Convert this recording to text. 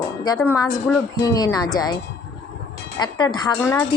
যাতে মাছগুলো ভেঙে না যায়। একটা ঢাকনা।